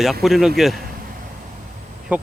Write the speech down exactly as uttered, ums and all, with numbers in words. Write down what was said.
약 뿌리는 게.